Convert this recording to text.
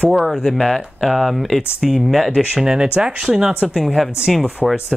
For the Met, it's the Met edition, and it's actually not something we haven't seen before. It's the